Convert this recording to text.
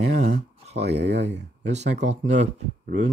Rien, hein. Aïe, aïe, aïe. Le 59, le